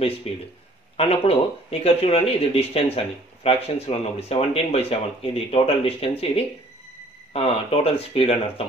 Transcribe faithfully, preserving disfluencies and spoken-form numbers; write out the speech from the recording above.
By speed అన్నప్పుడు ఇక్కడ చూడండి, ఇది డిస్టెన్స్ అని ఫ్రాక్షన్స్లో ఉన్నప్పుడు seventeen by seven, ఇది టోటల్ డిస్టెన్స్, ఇది టోటల్ స్పీడ్ అని అర్థం.